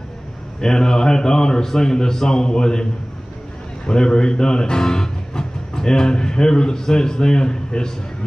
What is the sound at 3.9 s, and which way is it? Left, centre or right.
Speech, centre.